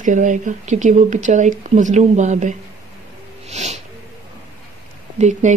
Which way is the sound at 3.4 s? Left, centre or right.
Right.